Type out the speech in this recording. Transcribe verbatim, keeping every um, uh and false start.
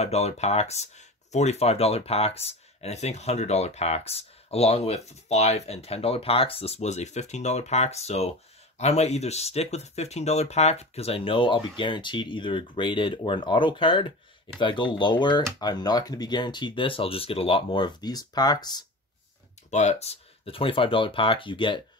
dollar packs, forty-five dollar packs, and I think hundred dollar packs, along with five and ten dollar packs. This was a fifteen dollar pack, so I might either stick with a fifteen dollar pack because I know I'll be guaranteed either a graded or an auto card. If I go lower, I'm not gonna be guaranteed this. I'll just get a lot more of these packs. But the twenty-five dollar pack, you get